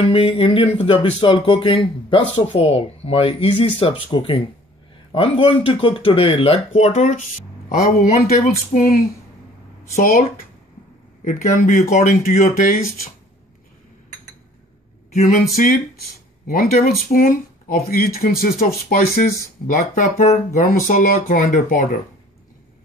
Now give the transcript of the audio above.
Me Indian Punjabi style cooking, best of all, my easy steps cooking. I'm going to cook today leg quarters. I have a 1 tablespoon salt. It can be according to your taste. Cumin seeds, 1 tablespoon of each consists of spices, black pepper, garam masala, coriander powder.